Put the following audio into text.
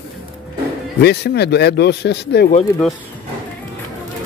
Vê se não é doce, é doce, esse daí eu gosto de doce.